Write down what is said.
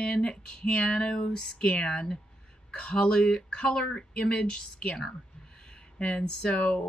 CanoScan color image scanner. And so